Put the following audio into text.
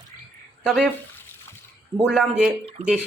তবে বললাম যে দেশি।